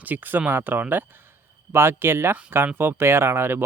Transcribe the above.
Chicks മാത്രമുണ്ട്. ബാക്കിയെല്ലാം confirm പെയറാണ്. അവർ.